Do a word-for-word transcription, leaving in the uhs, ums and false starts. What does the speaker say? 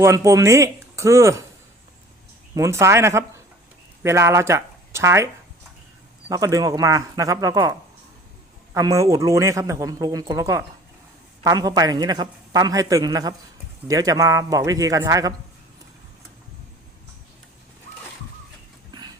ส่วนปุ่มนี้คือ หมุนซ้ายนะครับ เวลาเราจะใช้ เราก็ดึงออกมานะครับ แล้วก็ เอามืออุดรูนี้ครับนะผมรูกลมๆแล้วก็ ปั๊มเข้าไปอย่างนี้นะครับ ปั๊มให้ตึงนะครับ เดี๋ยวจะมาบอกวิธีการใช้ครับ